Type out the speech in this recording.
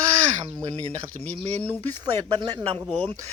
มื้อนี้นะครับจะมีเมนูพิเศษมาแนะนำครับผม